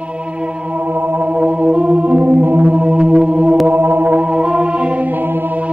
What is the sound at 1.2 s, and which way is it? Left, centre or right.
Organ, right.